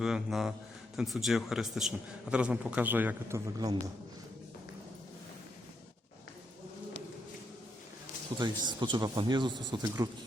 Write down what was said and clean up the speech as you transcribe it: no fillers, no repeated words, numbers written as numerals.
Byłem na tym cudzie eucharystycznym. A teraz wam pokażę, jak to wygląda. Tutaj spoczywa Pan Jezus, to są te grudki.